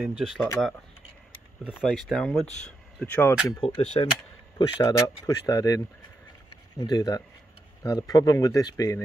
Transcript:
In just like that, with the face downwards. The charging port this end, push that up, push that in, and do that. Now the problem with this being